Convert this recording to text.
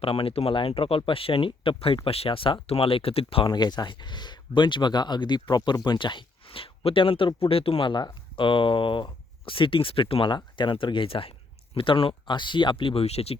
प्रमाणे तुम्हाला अँट्राकॉल 500 आणि टफ फाईट 500 असा तुम्हाला एकत्रित फवारा घ्यायचा आहे. बंच बघा, अगदी प्रॉपर बंच आहे. व त्यानंतर पुढे तुम्हाला सेटिंग स्प्रे तुम्हाला त्यानंतर घ्यायचा आहे. मित्रांनो, अशी आपली भविष्याची.